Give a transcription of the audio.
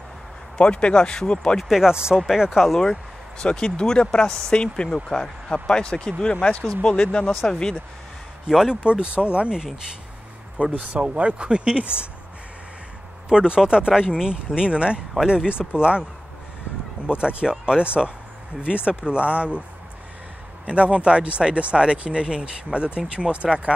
Pode pegar chuva, pode pegar sol, pega calor. Isso aqui dura pra sempre, meu caro. Rapaz, isso aqui dura mais que os boletos da nossa vida. E olha o pôr do sol lá, minha gente. Pôr do sol, o arco-íris. O pôr do sol tá atrás de mim. Lindo, né? Olha a vista pro lago. Vamos botar aqui, ó. Olha só. Vista pro lago. Nem dá vontade de sair dessa área aqui, né, gente? Mas eu tenho que te mostrar a casa.